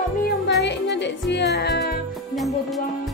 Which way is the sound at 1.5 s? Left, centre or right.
Left.